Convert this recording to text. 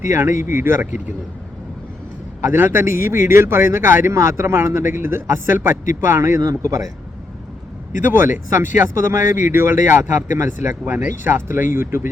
ാണ് ഈ വീഡിയോ ഇറക്കിയിരിക്കുന്നത്. അതിനാൽ തന്നെ ഈ വീഡിയോയിൽ പറയുന്ന കാര്യം മാത്രമാണെന്നുണ്ടെങ്കിൽ ഇത് അസൽ പറ്റിപ്പാണ് എന്ന് നമുക്ക് പറയാം. ഇതുപോലെ സംശയാസ്പദമായ വീഡിയോകളുടെ യാഥാർത്ഥ്യം മനസ്സിലാക്കുവാനായി ശാസ്ത്രലോകം യൂട്യൂബ്.